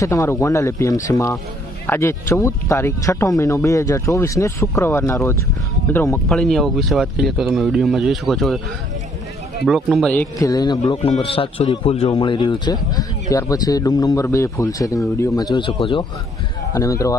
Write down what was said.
છે તમારું ગોંડલ એપીએમસીમાં આજે 14 તારીખ, છઠ્ઠો મહિનો 2024ને શુક્રવારના રોજ. મિત્રો, મગફળીની આવક વિશે વાત કરીએ તો તમે વિડીયોમાં જોઈ શકો છો, બ્લોક નંબર 1થી લઈને બ્લોક નંબર 7 સુધી ફૂલ જોવા મળી રહ્યું છે. ત્યાર પછી ડૂમ નંબર 2 ફૂલ છે, તમે વિડીયોમાં જોઈ શકો છો. અને મિત્રો.